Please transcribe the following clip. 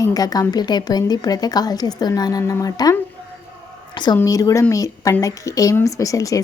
ఇంకా కంప్లీట్ అయిపోయింది. ఇప్పుడైతే కాల్ చేస్తున్నాను అన్నమాట. సో మీరు కూడా మీ పండగకి ఏమేమి స్పెషల్.